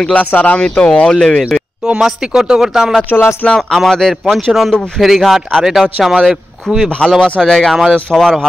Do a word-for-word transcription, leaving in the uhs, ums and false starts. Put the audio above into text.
Class আর আমি তো all level. তো মাস্তি করতে করতে আমরা চলে আসলাম আমাদের পঞ্চনন্দপুর ফেরিঘাট। আর এটা হচ্ছে আমাদের খুবই ভালোবাসা জায়গা, আমাদের সবার ভালো।